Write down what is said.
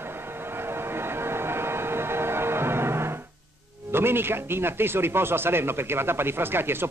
Domenica di inatteso riposo a Salerno perché la tappa di Frascati è